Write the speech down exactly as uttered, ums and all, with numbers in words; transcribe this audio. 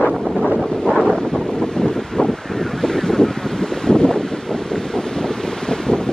(no speech)